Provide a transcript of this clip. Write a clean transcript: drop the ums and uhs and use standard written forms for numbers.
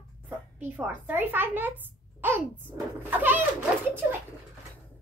Before 35 minutes ends. Okay, let's get to it.